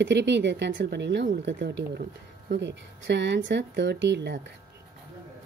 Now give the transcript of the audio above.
திருப்பி இதை கேன்சல் பண்ணிங்கன்னா உங்களுக்கு 30 வரும். Okay, so answer 30 lakh.